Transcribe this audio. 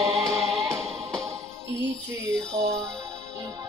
一句话。